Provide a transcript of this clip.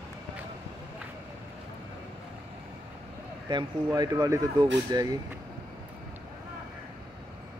Tempo white वाली तो दो घुस जाएगी।